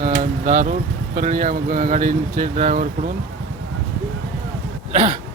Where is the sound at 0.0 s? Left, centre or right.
Right.